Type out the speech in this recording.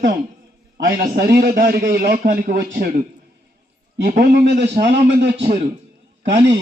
ఆయన శరీరధారిగా ఈ లోకానికి వచ్చాడు. ఈ భూమి మీద చాలా మంది వచ్చారు, కానీ.